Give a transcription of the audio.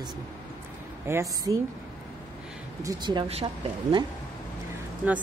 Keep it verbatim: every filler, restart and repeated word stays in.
É assim de tirar o chapéu, né? Nós